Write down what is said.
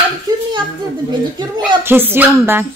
Manikür mü yaptırdın? Pedikür mü yaptırdın? Kesiyorum ben.